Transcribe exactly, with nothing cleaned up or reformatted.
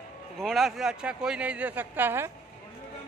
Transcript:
घोड़ा से अच्छा कोई नहीं दे सकता है।